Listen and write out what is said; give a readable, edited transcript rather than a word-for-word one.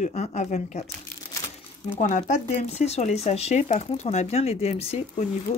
De 1 à 24. Donc on n'a pas de DMC sur les sachets, par contre on a bien les DMC au niveau